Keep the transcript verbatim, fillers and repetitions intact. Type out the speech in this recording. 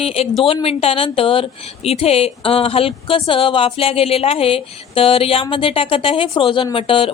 एक दोन मिनटानंतर इथे हलकंसं वाफल्या गेलेलं आहे. तर यामध्ये टाकत आहे फ्रोझन मटर.